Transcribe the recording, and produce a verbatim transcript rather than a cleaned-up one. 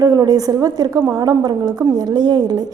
இவர்களுடைய செல்வத்திற்கும் ஆடம்பரங்களுக்கும் எல்லையே இல்லை.